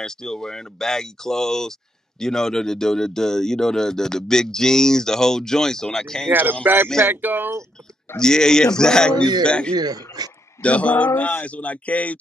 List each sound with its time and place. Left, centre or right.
0.0 s speech: centre
6.6 s speech: right
8.2 s a man's voice: centre; by 12.2 s left